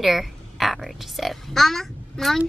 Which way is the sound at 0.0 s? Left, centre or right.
Centre.